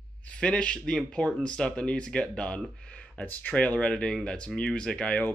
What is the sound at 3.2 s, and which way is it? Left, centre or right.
Speech, left.